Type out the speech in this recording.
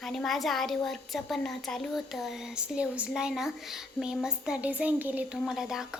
आणि माझं आरीवर्कचं पण चालू होतं. स्लीव्जला आहे ना, मी मस्त डिझाईन केली, तुम्हाला दाखव.